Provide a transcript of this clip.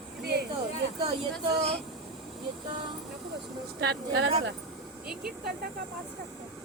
येतो येतो येतो येतो. स्टार्ट करा चला. एक एक करता का पाच टाकता?